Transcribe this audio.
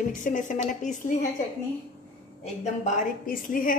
Mixie में से मैंने पीस ली है चटनी, एकदम बारीक पीस ली है।